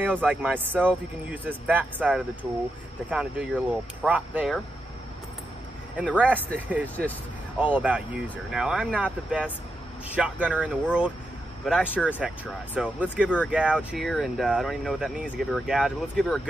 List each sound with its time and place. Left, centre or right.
0.0 s speech: centre
5.9 s speech: centre
7.5 s speech: centre